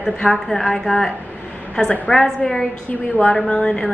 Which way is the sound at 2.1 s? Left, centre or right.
Left.